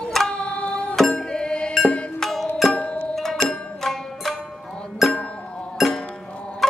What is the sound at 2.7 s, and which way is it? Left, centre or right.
Music, left.